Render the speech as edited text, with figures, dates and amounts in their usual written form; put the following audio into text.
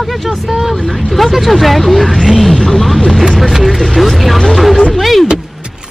Go get your stuff. Go get your jacket. Along with expert care that goes beyond the Wait.